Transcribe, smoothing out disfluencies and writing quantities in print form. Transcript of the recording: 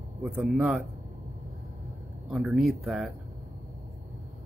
With a nut underneath that.